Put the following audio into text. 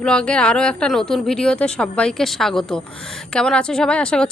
ব্লগের আরও একটা নতুন ভিডিওতে সবাইকে স্বাগত। কেমন আছো সবাই? আশা করছি।